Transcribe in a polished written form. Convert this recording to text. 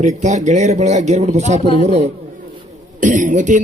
ಪ್ರಯುಕ್ತ ಗೆಳೆಯರ ಬಳಗ ಗೇರುಗುಡ್ಡ ಬಸ್ಸಾಪುರ ಇವರು ವತಿಯಿಂದ.